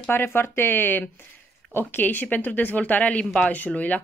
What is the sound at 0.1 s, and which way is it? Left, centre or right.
Speech, left.